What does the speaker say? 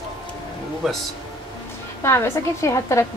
وبس. نعم، بس أكيد في حتى.